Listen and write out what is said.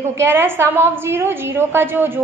वो कह रहा है सम of zero, zero का जो।